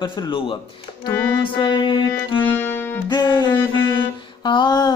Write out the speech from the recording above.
बार फिर लो हुआ, तू स्वर्ग की देवी आ।